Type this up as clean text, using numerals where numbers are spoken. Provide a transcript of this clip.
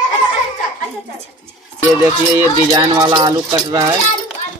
ये देखिए, ये डिजाइन वाला आलू कट रहा है।